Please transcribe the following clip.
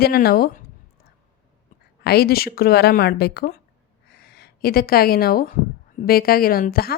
ಇದನ್ನು ನಾವು 5 ಶುಕ್ರವಾರ ಮಾಡಬೇಕು. ಇದಕ್ಕಾಗಿ ನಾವು ಬೇಕಾಗಿರುವಂತಹ.